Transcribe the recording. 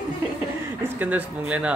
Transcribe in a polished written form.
इसके अंदर स्पून लेना।